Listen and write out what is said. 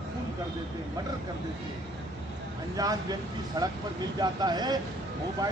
खून कर देते हैं, मर्डर कर देते हैं। अनजान व्यक्ति सड़क पर मिल जाता है, मोबाइल।